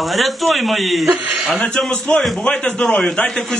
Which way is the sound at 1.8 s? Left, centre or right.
Centre.